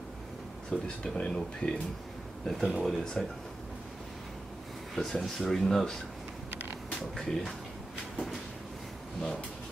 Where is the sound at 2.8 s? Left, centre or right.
Centre.